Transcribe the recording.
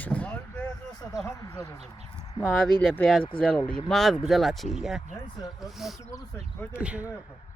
Mavi beyaz olsa daha mı güzel olur? Maviyle beyaz güzel oluyor. Mavi güzel açıyor ya. Neyse, nasip olursa köyde keve yapar.